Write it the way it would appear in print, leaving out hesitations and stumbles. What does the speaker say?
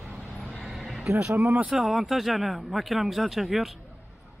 Güneş olmaması avantaj yani. Makinem güzel çekiyor.